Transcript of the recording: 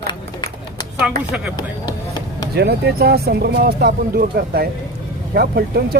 सांगू शकत नाही. जनतेचा संभ्रमावस्था आपण दूर करताय. ह्या फलटणच्या.